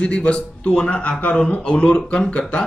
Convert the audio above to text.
જુદી વસ્તુઓના આકારોનું અવલોકન કરતા.